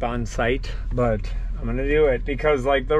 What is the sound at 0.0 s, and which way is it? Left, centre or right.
Speech, centre.